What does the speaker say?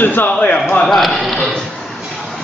制造二氧化碳。